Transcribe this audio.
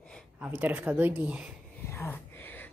A Vitória fica doidinha.